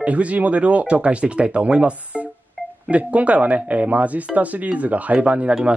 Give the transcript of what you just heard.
FG モデルを紹介していきたいと思います。で、今回はね、マジスタシリーズが廃盤になりま